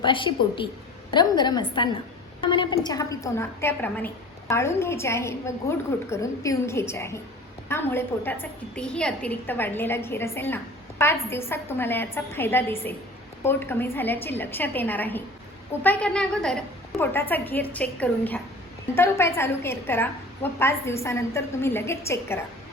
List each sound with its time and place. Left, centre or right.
0.0 s a woman's voice: centre